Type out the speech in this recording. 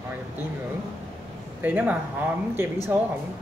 Họ chiêm ngưỡng. Thì nếu mà họ muốn che biển số, họ muốn.